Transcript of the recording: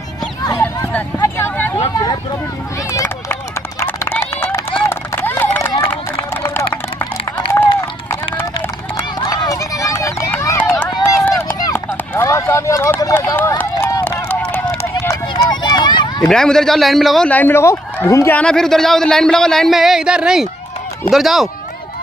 इब्राहिम उधर जाओ, लाइन में लगाओ, लाइन में लगाओ, घूम के आना, फिर उधर जाओ, उधर लाइन में लगाओ, लाइन में, ए इधर नहीं, उधर जाओ।